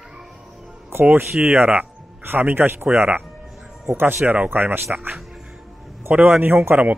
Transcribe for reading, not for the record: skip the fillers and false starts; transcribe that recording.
コーヒーやら歯磨き粉やらお菓子やらを買いました。これは日本から持っ